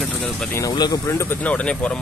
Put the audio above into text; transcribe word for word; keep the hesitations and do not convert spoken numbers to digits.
இருக்கிறது பார்த்தீங்கன்னா உள்ள இருக்க பிரிண்ட் பார்த்தீங்கன்னா உடனே போகிற.